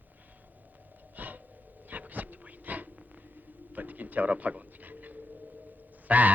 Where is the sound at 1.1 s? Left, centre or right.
Right.